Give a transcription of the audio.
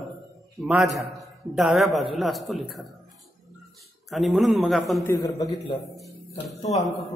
माझ्या डाव्या बाजूला असतो लिखाण. आणि म्हणून मग आपण ते जर बघितलं तर तो अंक.